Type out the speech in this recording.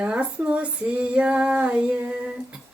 Ясно сіяє.